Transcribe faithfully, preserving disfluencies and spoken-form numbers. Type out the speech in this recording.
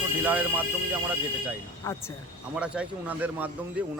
ডিলারের মাধ্যম দিয়ে আমরা যেতে চাই না। আচ্ছা। আমরা চাইছি ওনাদের মাধ্যম দিয়ে।